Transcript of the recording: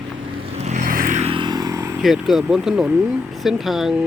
เหตุเกิดบนถนนเส้นทาง